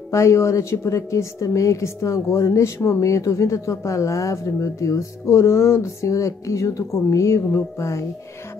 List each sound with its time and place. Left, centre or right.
0.1 s a woman's voice: left